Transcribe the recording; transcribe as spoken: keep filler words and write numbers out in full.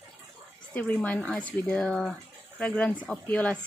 Still remind us with the fragrance of viola.